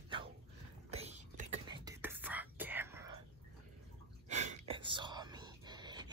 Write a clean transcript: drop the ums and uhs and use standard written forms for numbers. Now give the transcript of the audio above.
No, they connected the front camera and saw me.